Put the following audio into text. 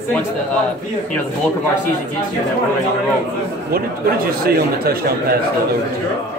Once the bulk of our season gets here, that we're ready to roll. What did you see on the touchdown pass to Overton?